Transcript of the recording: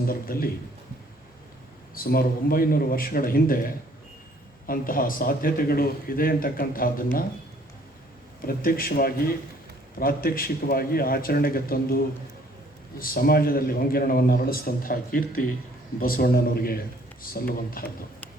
ಸಂದರ್ಭದಲ್ಲಿ ಸುಮಾರು 900 ವರ್ಷಗಳ ಹಿಂದೆ ಅಂತಹ ಸಾಧ್ಯತೆಗಳು ಇದೆ ಅಂತಕ್ಕಂತಹದ್ದನ್ನು ಪ್ರತ್ಯಕ್ಷವಾಗಿ, ಪ್ರಾತ್ಯಕ್ಷಿಕವಾಗಿ ಆಚರಣೆಗೆ ತಂದು ಸಮಾಜದಲ್ಲಿ ಹೊಂಗಿರಣವನ್ನು ಅರಳಿಸಿದಂತಹ ಕೀರ್ತಿ ಬಸವಣ್ಣನವರಿಗೆ ಸಲ್ಲುವಂತಹದ್ದು.